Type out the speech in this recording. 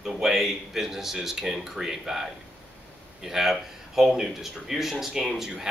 the way businesses can create value. You have whole new distribution schemes, you